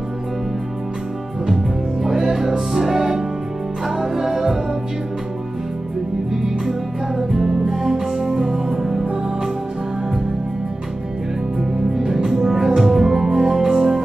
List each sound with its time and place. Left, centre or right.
1.5 s music: centre
6.3 s music: centre
12.4 s music: centre